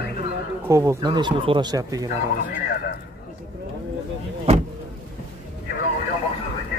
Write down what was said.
Cobaltni necha pul so'rashyapti egalari hozir.